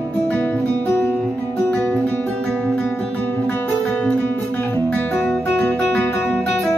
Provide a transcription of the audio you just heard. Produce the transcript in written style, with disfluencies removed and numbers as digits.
(no speech)